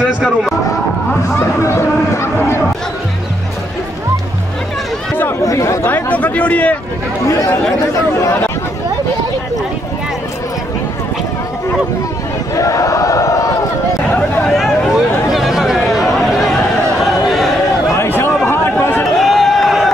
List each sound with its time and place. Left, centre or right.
1.3 s speech: left
5.4 s chatter: left
5.9 s speech: left
7.2 s speech: left
12.5 s speech: left
14.1 s a sound: left
14.6 s chatter: centre
17.9 s a sound: left
19.1 s a sound: centre